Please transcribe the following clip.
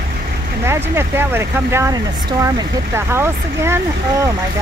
Imagine if that would have come down in a storm and hit the house again. Oh my God.